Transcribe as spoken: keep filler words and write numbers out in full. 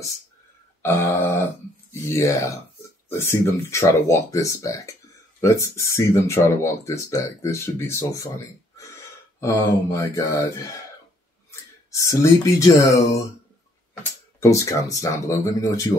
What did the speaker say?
Uh, yeah. Let's see them try to walk this back. Let's see them try to walk this back. This should be so funny. Oh my God. Sleepy Joe. Post your comments down below. Let me know what you